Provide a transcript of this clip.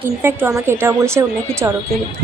In fact ও আমাকে এটাও বলছে ওর নাকি চড়কের।